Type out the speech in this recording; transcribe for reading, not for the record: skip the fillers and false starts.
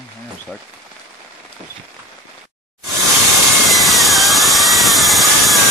Hang on a sec.